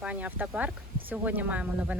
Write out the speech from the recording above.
Компанія «Автопарк». Сьогодні маємо нове.